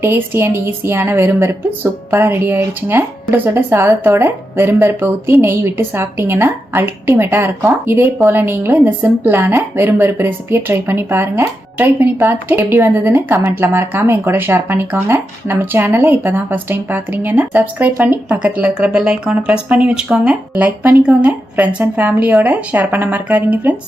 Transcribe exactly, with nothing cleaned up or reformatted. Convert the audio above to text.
Tasty and ஈஸியான வெறும்பருப்பு சூப்பராக ready ஆயிடுச்சுங்க. சுட சுட சாதத்தோட வெறும்பருப்பை ஊற்றி நெய் விட்டு சாப்பிட்டீங்கன்னா அல்டிமேட்டாக இருக்கும். இதே போல் நீங்களும் இந்த சிம்பிளான வெறும்பருப்பு ரெசிபியை ட்ரை பண்ணி பாருங்க. ட்ரை பண்ணி பார்த்துட்டு எப்படி வந்ததுன்னு கமெண்ட்ல மறக்காம என் கூட ஷேர் பண்ணிக்கோங்க. நம்ம சேனலை இப்பதான் ஃபர்ஸ்ட் டைம் பாக்குறீங்கன்னா சப்ஸ்கிரைப் பண்ணி பக்கத்துல இருக்கிற பெல் ஐக்கானை ப்ரெஸ் பண்ணி வச்சுக்கோங்க. லைக் பண்ணிக்கோங்க. ஃப்ரெண்ட்ஸ் அண்ட் ஃபேமிலியோட ஷேர் பண்ண மறக்காதீங்க ஃப்ரெண்ட்ஸ்.